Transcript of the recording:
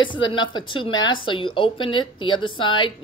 This is enough for two masks, so you open it, the other side.